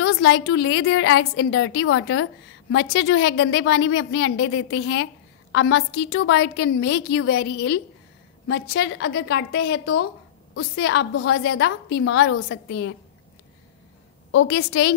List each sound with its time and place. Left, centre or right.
0.1 s a woman's voice: left
14.3 s a woman's voice: left